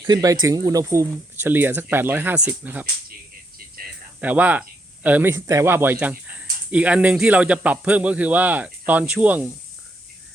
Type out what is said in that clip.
ขึ้นไปถึงอุณหภูมิเฉลี่ยสัก 850 นะครับ แต่ว่า เออไม่แต่ว่าบ่อยจัง อีกอันหนึงที่เราจะปรับเพิ่มก็คือว่าตอนช่วง